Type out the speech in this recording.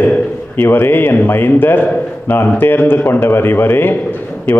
இவரே என் மைந்தர், நான் தேர்ந்து கொண்டவர் இவரே.